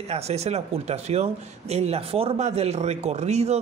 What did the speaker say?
Hacerse la auscultación en la forma del recorrido.